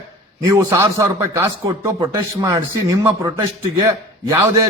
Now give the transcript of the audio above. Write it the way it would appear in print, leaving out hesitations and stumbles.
ನೀವು ಸಾವಿರ ಸಾವಿರ ರೂಪಾಯಿ ಕಾಸು ಕೊಟ್ಟು ಪ್ರೊಟೆಸ್ಟ್ ಮಾಡಿಸಿ, ನಿಮ್ಮ ಪ್ರೊಟೆಸ್ಟ್ಗೆ ಯಾವುದೇ.